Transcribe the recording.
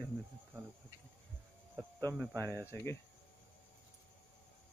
हेर्नु तलपट्टि खत्तमै पारेको छ कि।